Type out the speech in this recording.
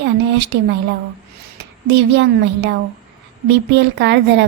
અને એસટી મહિલાઓ, દિવ્યાંગ મહિલાઓ, બીપીએલ કાર્ડ ધરાવતી.